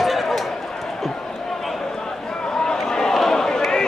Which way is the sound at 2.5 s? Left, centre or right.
Centre.